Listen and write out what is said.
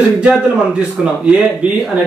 విద్యార్థులు మనం తీసుకున్నాం, ఏ బి అనే.